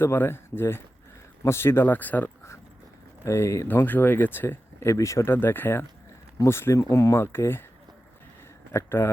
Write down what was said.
পারে যে মসজিদ আল আকসার এই ধ্বংস হয়ে গেছে, এই বিষয়টা দেখায়া মুসলিম উম্মাকে একটা।